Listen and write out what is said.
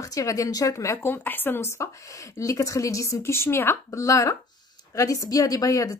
أختي غادي نشارك معكم أحسن وصفه اللي كتخلي الجسم كي شميعه بلاره، غادي تبيضي بياض.